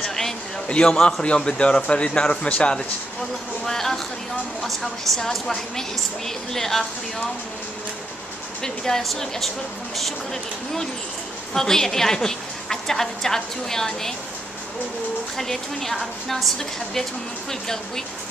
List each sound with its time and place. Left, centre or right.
0.0 s a sound: centre
0.7 s a man's voice: centre
3.6 s a sound: centre
4.6 s a woman's voice: centre
8.6 s a woman's voice: centre
15.3 s a woman's voice: centre